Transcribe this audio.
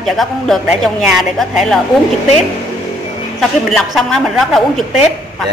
Chợ gốc cũng được, để trong nhà để có thể là uống trực tiếp. Sau khi mình lọc xong á, mình rót ra uống trực tiếp.